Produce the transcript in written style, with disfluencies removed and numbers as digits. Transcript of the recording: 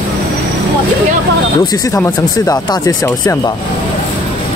尤其是他们城市的大街小巷吧。